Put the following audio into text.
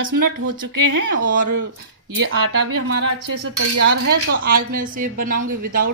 10 minute हो चुके हैं और ये आटा भी हमारा अच्छे से तैयार है। तो आज मैं इसे बनाऊंगी विदाउट।